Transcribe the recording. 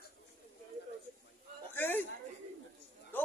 Okay?